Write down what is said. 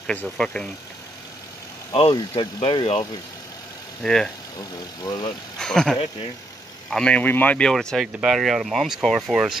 Because the fucking... Oh, you take the battery off it. Yeah. Okay, well, fuck that then. I mean, we might be able to take the battery out of Mom's car for us.